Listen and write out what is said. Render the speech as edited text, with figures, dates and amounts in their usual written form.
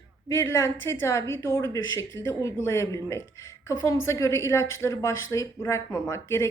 Verilen tedaviyi doğru bir şekilde uygulayabilmek, kafamıza göre ilaçları başlayıp bırakmamak,